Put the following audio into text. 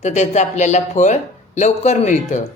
तर त्याचं आपल्याला फळ लवकर मिळतं.